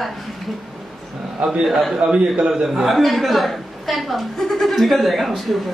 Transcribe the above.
अभी ये कलर जम गया। अभी निकल जाएगा, कंफर्म निकल जाएगा ना उसके ऊपर।